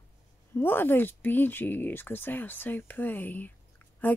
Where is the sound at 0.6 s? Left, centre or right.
Left.